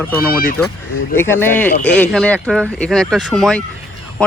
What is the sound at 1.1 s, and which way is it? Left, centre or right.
Speech, centre.